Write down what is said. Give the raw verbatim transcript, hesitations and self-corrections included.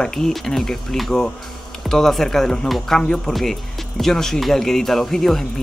Aquí en el que explico todo acerca de los nuevos cambios, porque yo no soy ya el que edita los vídeos, es mi